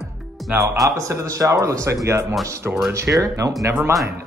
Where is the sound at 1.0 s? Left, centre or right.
Right.